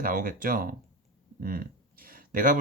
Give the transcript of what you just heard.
나오겠죠. 내가 볼